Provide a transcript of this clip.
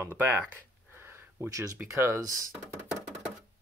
On the back, which is because